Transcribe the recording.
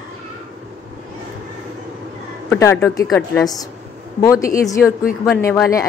Potato के cutlets बहुत ही easy और क्विक बनने वाले हैं।